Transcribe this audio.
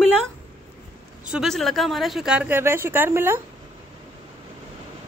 मिला? सुबह से लड़का हमारा शिकार कर रहा है, शिकार मिला?